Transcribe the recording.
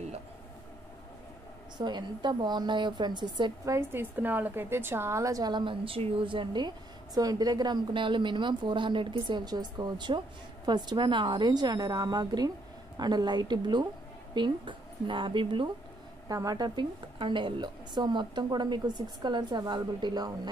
So ఎంత బాగున్నాయో friends. Set wise తీసుకునే వాళ్ళకైతే చాలా చాలా మంచి యూజ్ అండి. సో ఇంటి దగ్గర అమ్ముకునే వాళ్ళు మినిమం 400కి సేల్ చేసుకోవచ్చు. First one orange and Rama green and light blue, pink, navy blue, tomato pink and yellow. So మొత్తం కూడా మీకు 6 కలర్స్ అవైలబిలిటీలో ఉన్నాయి.